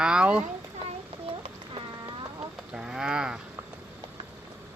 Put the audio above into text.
ว ไฟเขียวขาว จ้า